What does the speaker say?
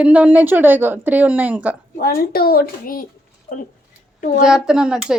కింద ఉన్నాయి చూడు, ఇగో 3 ఉన్నాయి ఇంకా. 1 2 3 2. జాగ్రత్త నాన్న.